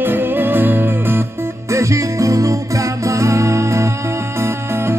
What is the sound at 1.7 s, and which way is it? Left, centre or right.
Music, right.